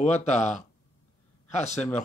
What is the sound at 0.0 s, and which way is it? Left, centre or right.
Speech, left.